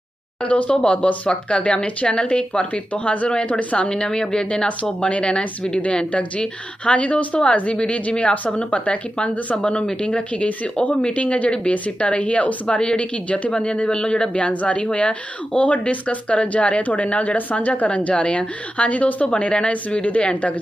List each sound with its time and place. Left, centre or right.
0.4 s speech: left
3.7 s a woman's voice: centre
5.0 s a woman's voice: left